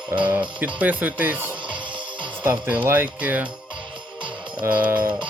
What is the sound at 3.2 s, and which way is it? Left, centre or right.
Speech, right.